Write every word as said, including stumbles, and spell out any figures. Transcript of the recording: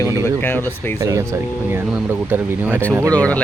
കൊണ്ട് വെക്കാനുള്ള സ്പേസ് കഴിക്കാൻ സാധിക്കും. അപ്പോൾ ഞാനും നമ്മുടെ കൂട്ടുകാരൻ വിനുമായിട്ട് ചൂടോടെ.